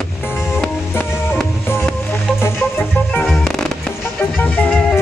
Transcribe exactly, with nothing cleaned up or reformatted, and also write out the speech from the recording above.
(no speech)